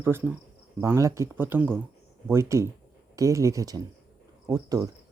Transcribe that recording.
প্রশ্ন, বাংলা কীটপতঙ্গ বইটি কে লিখেছেন? উত্তর।